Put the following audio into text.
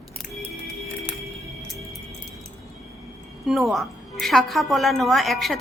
নোয়া, শাখা পলা নোয়া একসাথে।